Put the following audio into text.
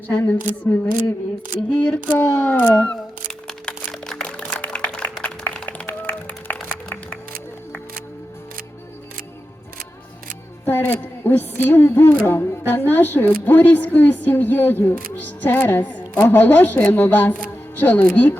Нареченим за сміливість. Гірко! Перед усім буром та нашою бурівською сім'єю ще раз оголошуємо вас чоловіком.